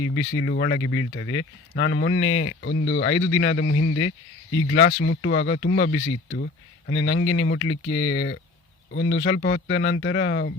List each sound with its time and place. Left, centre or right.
0.0 s a man's voice: left
6.3 s speech: left
6.9 s a man's voice: left